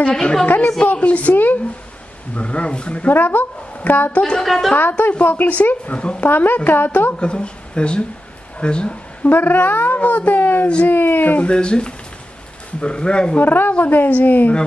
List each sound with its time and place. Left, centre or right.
0.1 s speech: centre
0.5 s speech: left
1.3 s speech: left
2.3 s speech: left
3.1 s speech: left
4.2 s a woman's voice: centre
5.2 s speech: left
5.9 s speech: left
6.2 s speech: left
7.2 s speech: left
9.2 s speech: left
9.9 s speech: left
11.3 s speech: left
13.4 s speech: left